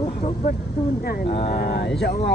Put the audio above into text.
Untuk bertunang. InsyaAllah.